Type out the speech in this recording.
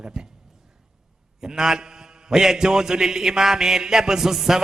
എന്നാൽ വയജൂസു ലിൽ ഇമാമി ലബ്സു.